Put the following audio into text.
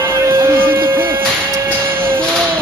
And he's in the pit. No!